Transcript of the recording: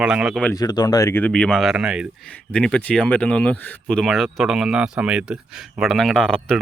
വളങ്ങളൊക്കെ വലിച്ചെടുത്തുകൊണ്ടായിരിക്കും ഇത് ഭീമാകാരനായത്. ഇതിനിപ്പോൾ ചെയ്യാൻ പറ്റുന്നതൊന്ന് പുതുമഴ തുടങ്ങുന്ന ആ സമയത്ത് ഇവിടെ നിന്ന് അങ്ങോട്ട്.